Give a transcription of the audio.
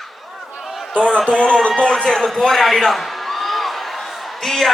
തോളോട് തോൾ ചേർന്ന് പോരാടിടാം. തീയായി.